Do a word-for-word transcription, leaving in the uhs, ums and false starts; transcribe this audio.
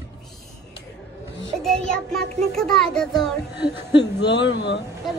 Ödev yapmak ne kadar da zor. Zor mu?